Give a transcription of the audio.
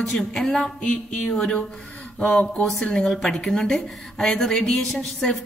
എല്ലാം ഈ ഒരു കോഴ്സിൽ നിങ്ങൾ പഠിക്കുന്നുണ്ട്. അതായത് റേഡിയേഷൻ.